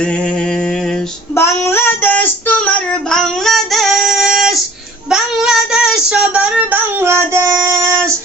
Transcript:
দেশ। বাংলাদেশ তোমার বাংলাদেশ, বাংলাদেশ সবার বাংলাদেশ।